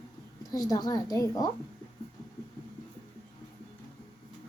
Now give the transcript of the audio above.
다시 나가야 돼, 이거?